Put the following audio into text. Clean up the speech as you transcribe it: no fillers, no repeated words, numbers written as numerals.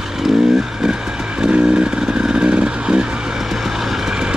(no speech)